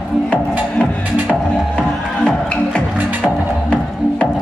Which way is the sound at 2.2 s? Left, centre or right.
Centre.